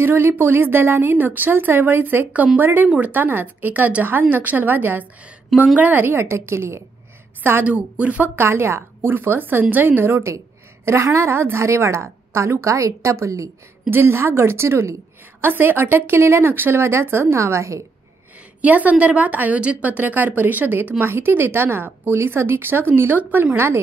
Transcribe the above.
Gadchiroli police दलाने नक्षल चळवळीचे कंबरडे मोडतानाच एका जहाल नक्षलवाद्यास मंगळवारी अटक केली आहे. साधू उर्फ काल्या उर्फ संजय नरोटे, राहणारा झारेवाडा, तालुका एट्टापल्ली, जिल्हा गडचिरोली असे अटक केलेल्या नक्षलवाद्याचं नाव आहे. या संदर्भात आयोजित पत्रकार परिषदेत माहिती देताना पोलीस अधीक्षक निलोत्पल म्हणाले.